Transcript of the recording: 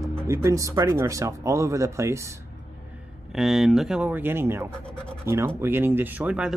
We've been spreading ourselves all over the place. And look at what we're getting now. You know, we're getting destroyed by the